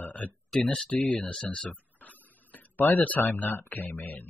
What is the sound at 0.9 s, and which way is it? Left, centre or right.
Speech, left.